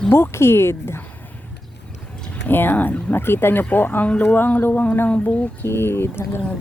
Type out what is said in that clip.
Bukid. Ayan, makita nyo po ang luwang-luwang ng bukid. Hanggang